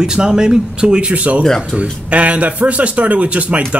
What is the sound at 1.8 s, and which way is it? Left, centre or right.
Speech, right.